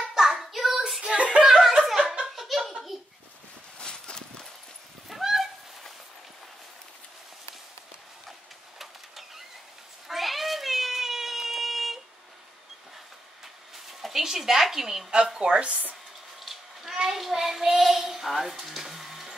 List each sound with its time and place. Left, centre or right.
0.1 s child singing: centre
1.1 s chuckle: right
1.6 s snicker: centre
2.3 s laughter: centre
2.9 s a sound: centre
3.8 s clip-clop: centre
5.1 s goose: centre
8.3 s a sound: centre
13.7 s a sound: centre
15.2 s a woman's voice: right
16.3 s child singing: centre